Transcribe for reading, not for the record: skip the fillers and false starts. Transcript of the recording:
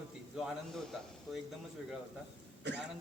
होती, जो आनंद होता तो एकदमच वेगळा होता. त्यानंतर.